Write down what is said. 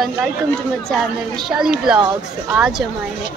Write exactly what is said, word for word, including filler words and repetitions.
Welcome to my channel Vishali vlogs. आज हम आए हैं।